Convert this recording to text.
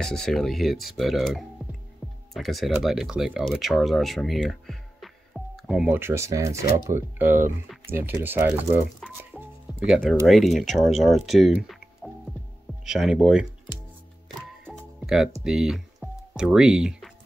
Necessarily hits, but like I said, I'd like to collect all the Charizards from here. I'm a Moltres fan, so I'll put them to the side as well. We got the Radiant Charizard too. Shiny boy. Got the three.